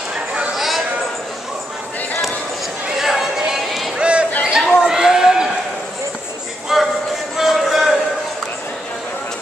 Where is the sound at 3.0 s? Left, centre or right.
Centre.